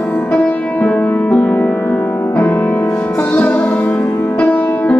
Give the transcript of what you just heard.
Hello.